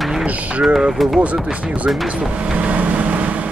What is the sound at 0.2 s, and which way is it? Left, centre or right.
Speech, right.